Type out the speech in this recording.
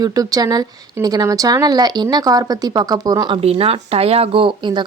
YouTube channel. இன்றைக்கி நம்ம சேனலில் என்ன கார் பற்றி பார்க்க போகிறோம் அப்படின்னா டயாகோ. இந்த